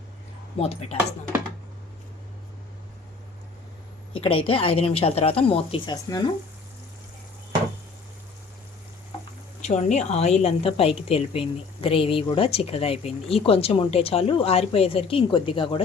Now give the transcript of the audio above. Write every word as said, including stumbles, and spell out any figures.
మూత పెట్టేస్తున్నాను. ఇక్కడైతే ఐదు నిమిషాల తర్వాత మూత తీసేస్తున్నాను. చూడండి, ఆయిల్ అంతా పైకి తేలిపోయింది, గ్రేవీ కూడా చిక్కగా అయిపోయింది. ఈ కొంచెం ఉంటే చాలు, ఆరిపోయేసరికి ఇంకొద్దిగా కూడా.